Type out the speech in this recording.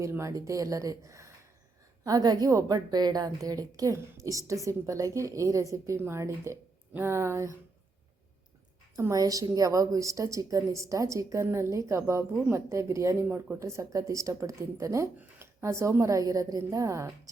ಮಾಡಿದ್ದೆ ಎಲ್ಲರೇ. ಹಾಗಾಗಿ ಒಬ್ಬಟ್ಟು ಬೇಡ ಅಂತ ಹೇಳಿದ್ದಕ್ಕೆ ಇಷ್ಟು ಸಿಂಪಲಾಗಿ ಈ ರೆಸಿಪಿ ಮಾಡಿದ್ದೆ. ಮಹೇಶಂಗೆ ಯಾವಾಗೂ ಇಷ್ಟ ಚಿಕನ್ ಇಷ್ಟ. ಚಿಕನ್ನಲ್ಲಿ ಕಬಾಬು ಮತ್ತು ಬಿರಿಯಾನಿ ಮಾಡಿಕೊಟ್ರೆ ಸಖತ್ ಇಷ್ಟಪಟ್ಟು ತಿಂತಾನೆ. ಸೋಮವಾರ ಆಗಿರೋದ್ರಿಂದ.